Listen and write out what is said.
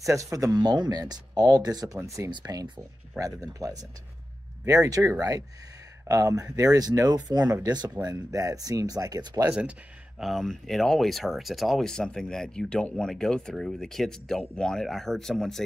It says, for the moment, all discipline seems painful rather than pleasant. Very true, right? There is no form of discipline that seems like it's pleasant. It always hurts. It's always something that you don't want to go through. The kids don't want it. I heard someone say